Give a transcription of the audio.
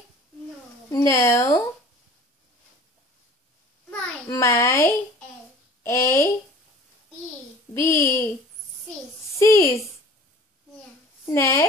No. No. My. My. A. A. B. B. C. C. Yeah. Next.